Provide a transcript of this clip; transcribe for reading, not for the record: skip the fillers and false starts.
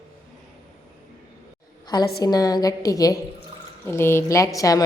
ಹಲಸಿನ ಗಟ್ಟಿಗೆ ಇಲ್ಲಿ ಬ್ಲ್ಯಾಕ್ ಚಾ.